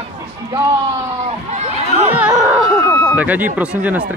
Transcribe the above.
Tak ať jí prosím tě nestrkej.